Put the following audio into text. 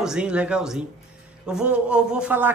Legalzinho, legalzinho. Eu vou falar.